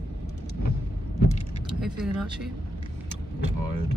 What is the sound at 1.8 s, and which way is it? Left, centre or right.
Speech, centre.